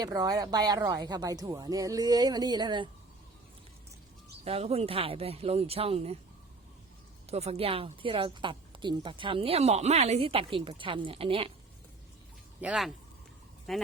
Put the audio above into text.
รียบร้อยแล้วใบอร่อยค่ะใบถั่วเนี่ยเลื้อยมานี่แล้วนะ เราก็เพิ่งถ่ายไปลงอีกช่องนะ ถั่วฝักยาวที่เราตัดกิ่งปักชำเนี่ยเหมาะมากเลยที่ตัดกิ่งปักชำเนี่ยอันเนี้ย เดี๋ยวกัน